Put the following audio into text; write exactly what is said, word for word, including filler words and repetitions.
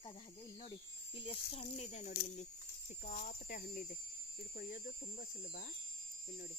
ಅದ ಹಾಗೆ ಇಲ್ಲಿ ನೋಡಿ, ಇಲ್ಲಿ ಎಷ್ಟು ಹಣ್ಣಿದೆ ನೋಡಿ, ಇಲ್ಲಿ ಸಿಕ್ಕಾಪಟ್ಟೆ ಹಣ್ಣಿದೆ. ಇದು ಕೊಯ್ಯೋದು ತುಂಬ ಸುಲಭ. ಇಲ್ಲಿ ನೋಡಿ.